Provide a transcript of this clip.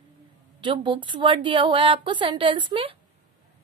जो books word दिया हुआ है आपको सेंटेंस में।